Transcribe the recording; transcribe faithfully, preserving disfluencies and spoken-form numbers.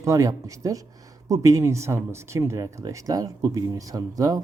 Yapmıştır. Bu bilim insanımız kimdir arkadaşlar? Bu bilim insanımız da